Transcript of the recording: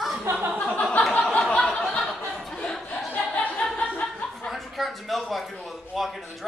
For 100 cartons of milk walk into the